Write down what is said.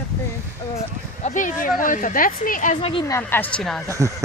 A végén volt a decmi, ez meg innen ezt csinálta.